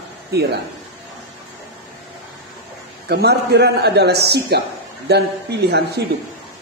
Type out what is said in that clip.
Tiran. Kemartiran adalah sikap dan pilihan hidup.